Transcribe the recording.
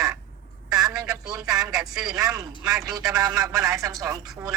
31 กับ 03 ก็ซื้อนำ มักอยู่ แต่ว่ามักบ่หลายส่ำสองคู่